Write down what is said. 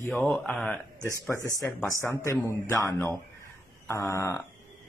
Yo, despues de ser bastante mundano,